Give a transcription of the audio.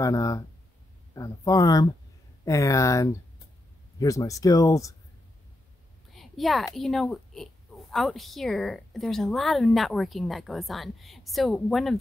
On a farm, and here's my skills. Yeah, you know, out here, there's a lot of networking that goes on. So one of